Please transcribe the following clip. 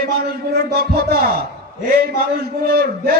মানুষগুলোর দক্ষতা, এই মানুষগুলোর দেশ।